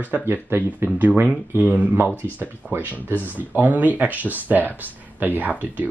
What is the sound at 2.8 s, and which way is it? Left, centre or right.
Speech, left.